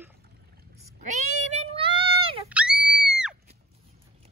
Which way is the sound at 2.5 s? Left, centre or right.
Centre.